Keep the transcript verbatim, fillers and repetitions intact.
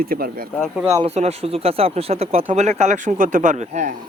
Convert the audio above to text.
নিতে পারবে আর কি। তারপরে আলোচনার সুযোগ আছে, আপনার সাথে কথা বলে কালেকশন করতে পারবে। হ্যাঁ।